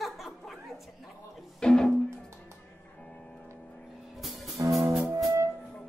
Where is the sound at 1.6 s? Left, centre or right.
Centre.